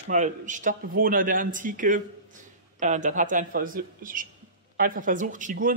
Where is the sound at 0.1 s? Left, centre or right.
Right.